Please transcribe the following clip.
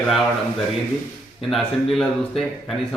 రావడం జరిగింది. నిన్న అసెంబ్లీలో చూస్తే కనీసం.